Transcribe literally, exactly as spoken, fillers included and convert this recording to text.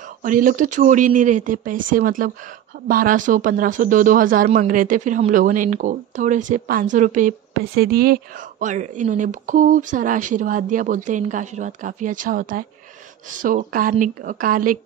और ये लोग तो छोड़ ही नहीं रहे थे पैसे, मतलब बारह सौ, पंद्रह सौ, दो दो हज़ार मांग रहे थे। फिर हम लोगों ने इनको थोड़े से पाँच सौ रुपये पैसे दिए और इन्होंने खूब सारा आशीर्वाद दिया। बोलते हैं इनका आशीर्वाद काफ़ी अच्छा होता है। सो कार निक कार ले।